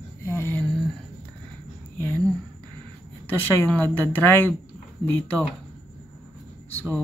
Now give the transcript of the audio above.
And yan. Ito siya yung nagda-drive dito. So,